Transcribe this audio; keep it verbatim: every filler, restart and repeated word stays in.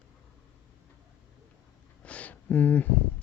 Mm.